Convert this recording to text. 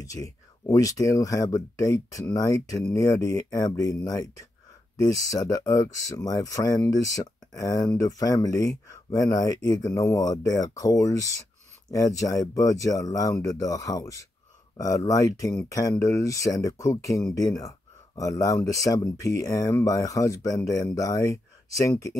We still have a date night nearly every night. This irks my friends and family when I ignore their calls as I buzz around the house, lighting candles and cooking dinner. Around 7 p.m., my husband and I sink.